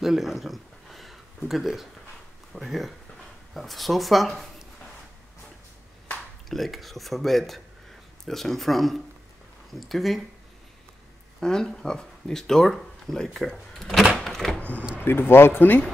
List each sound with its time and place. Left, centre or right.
0.0 s speech: centre
6.5 s speech: centre
11.4 s speech: centre
14.1 s a sound: centre
14.6 s power windows: left
15.0 s speech: left